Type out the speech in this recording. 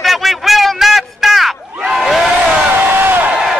That we will not stop.